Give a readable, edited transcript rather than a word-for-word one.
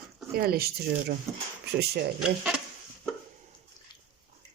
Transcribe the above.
Yerleştiriyorum. Şu şöyle.